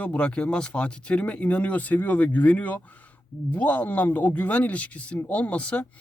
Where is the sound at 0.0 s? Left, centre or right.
Centre.